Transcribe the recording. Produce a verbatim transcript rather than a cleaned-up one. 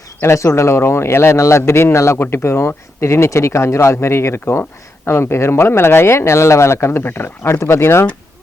இலை சுருடல் வரும், இலை நல்லா திடீர்னு நல்லா கொட்டி போயிடும், திடீர்னு செடி காஞ்சிரும், அது மாதிரி இருக்கும். நம்ம பெரும்பாலும் மிளகாயே நிழலில் வளர்க்குறது பெட்டர். அடுத்து பார்த்திங்கன்னா.